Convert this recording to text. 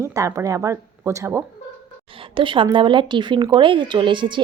তারপরে আবার গোছাবো। তো সন্ধ্যাবেলা টিফিন করে যে চলে এসেছি।